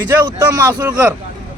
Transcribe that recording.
Vijay Uttam Masulkar.